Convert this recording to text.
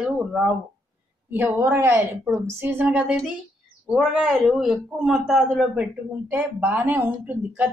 రావు. ఇక ఊరగాయలు ఇప్పుడు సీజన్ కదా ఇది, ఊరగాయలు ఎక్కువ మోతాదులో పెట్టుకుంటే బాగానే ఉంటుంది.